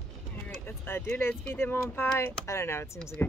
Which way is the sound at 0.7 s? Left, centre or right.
Left.